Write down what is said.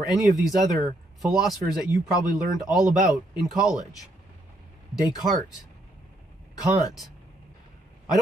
Or any of these other philosophers that you probably learned all about in college. Descartes, Kant. I